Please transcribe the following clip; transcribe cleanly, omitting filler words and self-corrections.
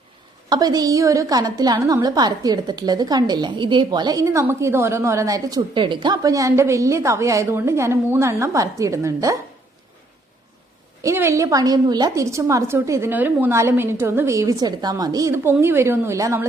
അപ്പോൾ ഇത് ഈ ഒരു കനത്തിലാണ് നമ്മൾ പരത്തിയെടുത്തിട്ടുള്ളത്, കണ്ടില്ലേ? ഇതേപോലെ. ഇനി നമുക്ക് ഇത് ഓരോന്നോരോന്നായിട്ട് ചുട്ടെടുക്കാം. അപ്പോൾ ഞാൻ എന്റെ വലിയ തവയായതുകൊണ്ട് ഞാൻ 3 എണ്ണം പരത്തിയിടുന്നുണ്ട്. ഇനി വലിയ പണിയൊന്നുമില്ല. തിരിച്ചും മറിച്ചോട്ട് ഇതിനൊരു 3-4 മിനിറ്റ് ഒന്ന് വേവിച്ചെടുത്താൽ മതി. ഇത് പൊങ്ങി വരുമൊന്നുമില്ല. നമ്മൾ